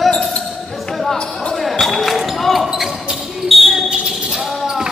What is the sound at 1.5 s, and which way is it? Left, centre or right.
Basketball bounce, centre.